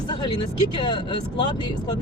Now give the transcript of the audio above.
Взагалі, наскільки складний